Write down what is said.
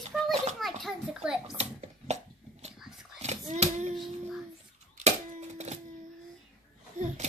She's probably getting like tons of clips. She loves clips. She loves.